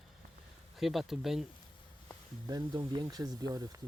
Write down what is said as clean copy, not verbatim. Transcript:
Chyba tu będą większe zbiory w tym.